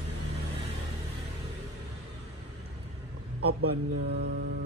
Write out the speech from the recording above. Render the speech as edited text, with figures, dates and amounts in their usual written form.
Open.